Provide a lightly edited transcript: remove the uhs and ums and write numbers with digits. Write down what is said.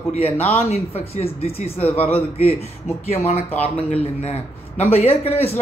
கூடிய நான் infectious disease வர்றதுக்கு முக்கியமான காரணங்கள் என்ன? நம்ம ஏற்கனவே சில